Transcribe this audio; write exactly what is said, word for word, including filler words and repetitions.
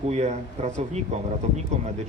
Dziękuję pracownikom, ratownikom medycznym.